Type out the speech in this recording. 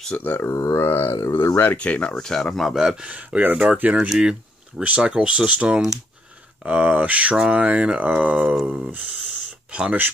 Set that right over there. Raticate, not Rattata, my bad. We got a Dark Energy, Recycle System, Shrine of Punishment.